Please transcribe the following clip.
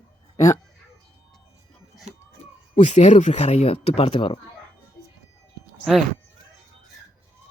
হ্যাঁ, ওই চেয়ারের উপরে খাড়াইয়া তুই পারতে পারো। হ্যাঁ।